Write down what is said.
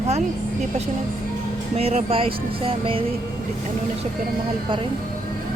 Mahal. Di pa siya may rabais na siya, may ano na siya, pero mahal pa rin.